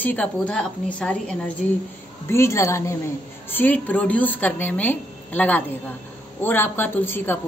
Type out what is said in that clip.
का पौधा अपनी सारी एनर्जी बीज लगाने में, सीड प्रोड्यूस करने में लगा देगा और आपका तुलसी का।